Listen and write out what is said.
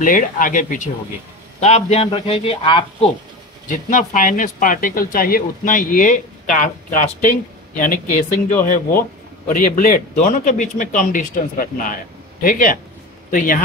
Blade आगे पीछे होगी। तो आप ध्यान रखें कि आपको जितना फाइनेस्ट पार्टिकल चाहिए उतना ये कास्टिंग यानी केसिंग जो है वो और ये ब्लेड दोनों के बीच में कम डिस्टेंस रखना है, ठीक है। तो यहाँ।